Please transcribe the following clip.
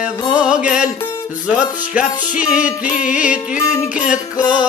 Vogël, Zot çka t'shiti ty në këtë.